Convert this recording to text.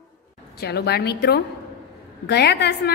ચાલો બાળમિત્રો, ગયા તાસમાં.